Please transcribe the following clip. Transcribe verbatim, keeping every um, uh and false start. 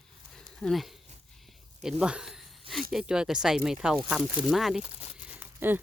นี่ เห็นบ่ ยายจอยก็ใส่ไม้เท่าคำขึ้นมาดิ เออ